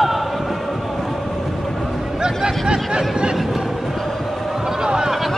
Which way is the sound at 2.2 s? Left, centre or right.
Centre.